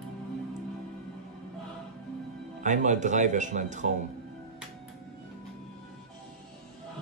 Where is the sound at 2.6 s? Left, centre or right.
Right.